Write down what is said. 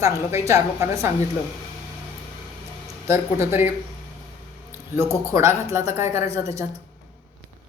चांगलं काही चार लोकांना सांगितलं तर कुठंतरी लोकं खोडा घातला तर काय करायचं त्याच्यात?